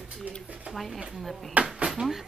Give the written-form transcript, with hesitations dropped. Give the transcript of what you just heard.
Why you acting up in here? Hmm?